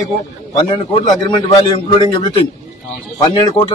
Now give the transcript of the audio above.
12 కోట్ల agreement value including everything 12 కోట్ల.